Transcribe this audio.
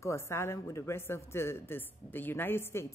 Asylum with the rest of the United States.